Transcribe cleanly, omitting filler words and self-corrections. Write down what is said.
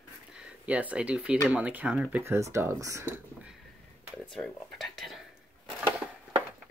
Yes, I do feed him on the counter because dogs, but it's very well protected.